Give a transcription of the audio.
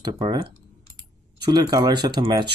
পারে, চুলের কালারের সাথে ম্যাচ।